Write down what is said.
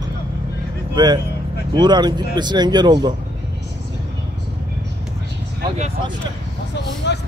Ve Buğra'nın gitmesine engel oldu.